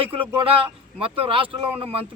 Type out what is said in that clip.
నాయకులకు కూడా మొత్తం రాష్ట్రంలో ఉన్న మంత్రి.